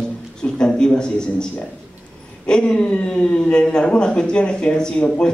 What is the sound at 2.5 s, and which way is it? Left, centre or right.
Speech, centre.